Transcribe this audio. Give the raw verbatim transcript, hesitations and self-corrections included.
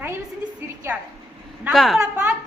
தயவு செஞ்சு சிரிக்காத. நம்மள பார்த்து.